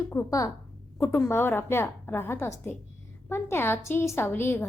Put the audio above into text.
कृपा कुटुंबावर आपल्या राहत असते, पण त्याची सावली.